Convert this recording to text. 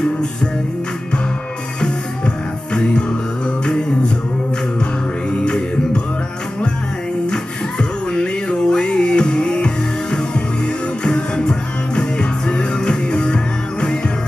You say I think love is overrated, but I don't like throwing it away. I know you could probably tell me right where.